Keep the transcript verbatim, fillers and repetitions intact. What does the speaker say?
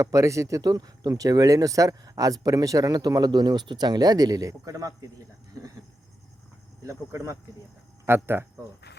परिस्थितीतून तुमच्या वेळेनुसार आज परमेश्वरानं तुम्हाला दोन्ही वस्तू चांगल्या दिलेल्या आहेत. फुकट मागते ती हिला, हिला फुकट मागते ती आता. आता. हो.